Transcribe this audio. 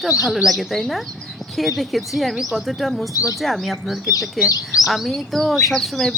ভালো লাগে, তাই না? খেয়ে দেখেছি আমি কতটা মুচমুচে। আমি আপনাদেরকে খেয়ে, আমি তো সবসময়।